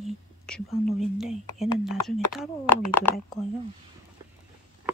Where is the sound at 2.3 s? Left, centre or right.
Centre.